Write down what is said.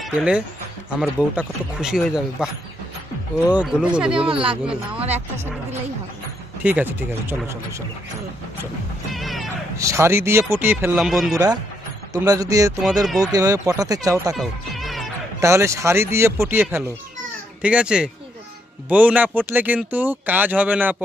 পেলে আমার বউটা কত খুশি হয়ে যাবে। বাহ, ও গোলু গোলু গোলু গোলু গোলু। আমার একটা শাড়ি দিলেই হবে। ঠিক আছে ঠিক আছে, চলো চলো চলো চলো। শাড়ি দিয়ে পটিয়ে ফেললাম বন্ধুরা। তোমরা যদি তোমাদের বউকে এভাবে পটাতে চাও তাকাও, তাহলে শাড়ি দিয়ে পটিয়ে ফেলো, ঠিক আছে? বউ না পটলে কিন্তু কাজ হবে না।